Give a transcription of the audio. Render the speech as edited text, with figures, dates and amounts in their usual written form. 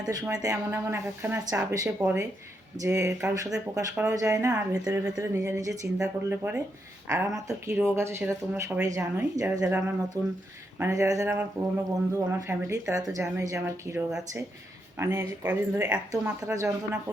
সময়তে এমন এমন এক একখানা চাপ এসে পড়ে যে কারোর সাথে প্রকাশ করাও যায় না, আর ভেতরে ভেতরে নিজে নিজে চিন্তা করলে পরে। আর আমার তো কী রোগ আছে সেটা তোমরা সবাই জানোই, যারা যারা আমার নতুন, মানে যারা যারা আমার পুরনো বন্ধু, আমার ফ্যামিলি, তারা তো জানোই যে আমার কী রোগ আছে। মানে কদিন ধরে এত মাথাটা যন্ত্রণা।